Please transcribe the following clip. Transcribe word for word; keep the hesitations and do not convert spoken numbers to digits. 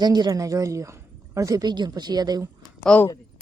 જંજીરાને જોઈ લ્યો, અડધી પી ગયો ને પછી યાદ આવ્યું. ઓ.